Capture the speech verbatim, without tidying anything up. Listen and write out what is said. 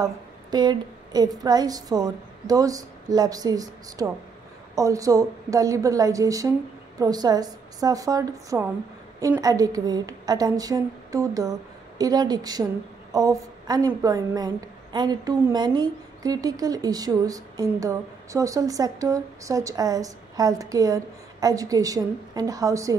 Paid a price for those lapses. Stop. Also, the liberalization process suffered from inadequate attention to the eradication of unemployment and to many critical issues in the social sector such as healthcare, education and housing.